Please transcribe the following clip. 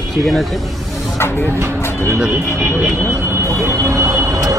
Chicken আছে, ঠিক আছে। চিকেনটা দে।